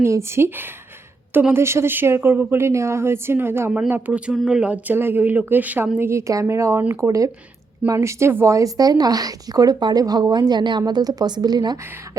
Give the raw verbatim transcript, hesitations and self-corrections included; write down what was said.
নিয়েছি, তোমাদের সাথে শেয়ার করবো বলে নেওয়া হয়েছে, নয়তো আমার না প্রচণ্ড লজ্জা লাগে ওই লোকের সামনে গিয়ে ক্যামেরা অন করে। মানুষ যে ভয়েস দেয় না, কী করে পারে ভগবান জানে, আমাদের তো পসিবলই না।